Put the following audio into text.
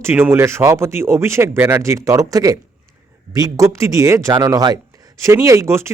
তৃণমূলের সভাপতি অভিষেক ব্যানার্জির তরফ থেকে বিজ্ঞপ্তি দিয়ে জানানো হয়। সে নিয়েই গোষ্ঠী।